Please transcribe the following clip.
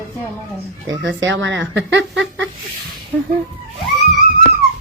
แต่เขาแซวมาแล้ว